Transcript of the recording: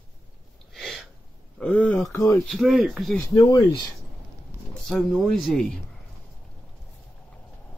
Oh, I can't sleep because it's noise. It's so noisy.